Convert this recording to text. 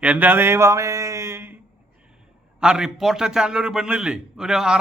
എന്റെ ദൈവമേ, ആ റിപ്പോർട്ടർ ചാനലൊരു പെണ്ണില്ലേ, ഒരു